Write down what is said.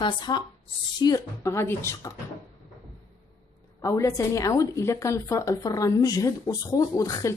قاصحة sûr غادي تشقق. اولا تاني عاود الا كان الفران مجهد وسخون ودخلت.